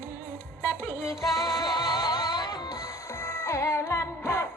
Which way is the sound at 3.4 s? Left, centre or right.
Left.